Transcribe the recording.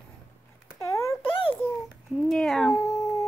Yeah.